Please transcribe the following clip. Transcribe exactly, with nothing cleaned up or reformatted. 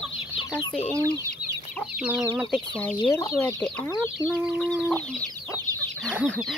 Kasih ini, mau metik sayur buat Dek Adnan.